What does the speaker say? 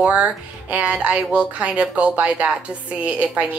And I will kind of go by that to see if I need